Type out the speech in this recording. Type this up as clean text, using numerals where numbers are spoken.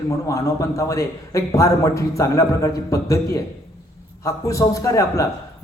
म्हणून मानवपंथामध्ये एक फार मोठी चांगल्या प्रकारची पद्धती आहे. हा कुसंस्कार आहे आपला.